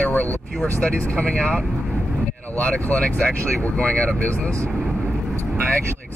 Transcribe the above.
There were fewer studies coming out, and a lot of clinics actually were going out of business. I actually